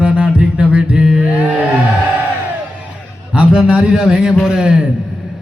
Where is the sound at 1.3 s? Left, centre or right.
Right.